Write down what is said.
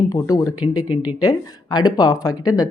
போட்டு ஒரு கிண்டு கிண்டிட்டு அடுப்பை ஆஃப் ஆக்கிட்டு இந்த